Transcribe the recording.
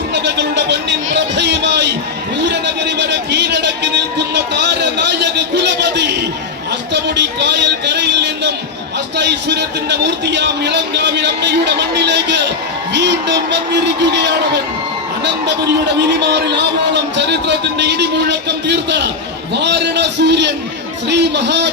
കളുടെ പൊന്നിൻ പ്രഭയുമായി പൂരനഗരി വരെ കീഴടക്കി നിൽക്കുന്ന താരനായക കുലപതി അഷ്ടമുടി കായൽ കരയിൽ നിന്നും അഷ്ടൈശ്വര്യത്തിന്റെ മൂർത്തിയാം ഇളങ്കാവിലമ്മയുടെ മണ്ണിലേക്ക് വീണ്ടും വന്നിരിക്കുകയാണവൻ. അനന്തപുരിയുടെ വിരിമാറിൽ ആവോളം ചരിത്രത്തിന്റെ ഇടിമുഴക്കം തീർത്ത വാരണസൂര്യൻ ശ്രീ മഹാ.